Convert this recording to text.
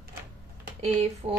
A4.